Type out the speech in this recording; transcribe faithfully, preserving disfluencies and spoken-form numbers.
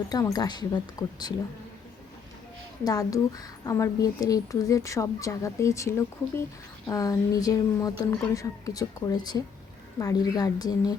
আমাকে আশীর্বাদ করছিল। দাদু আমার বিয়েতে এ টু জেড সব জায়গাতেই ছিল, খুবই নিজের মতন করে সব কিছু করেছে। বাড়ির গার্জেনের।